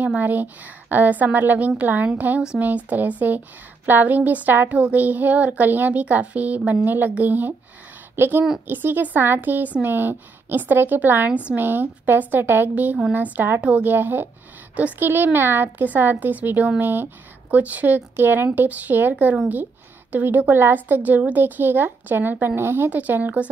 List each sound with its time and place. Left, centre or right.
0.0 s speech: right
8.2 s speech: right
12.7 s speech: right
13.6 s speech: right
13.8 s speech: right
16.9 s speech: right
17.6 s speech: right
18.1 s speech: right
20.5 s speech: right
22.8 s speech: right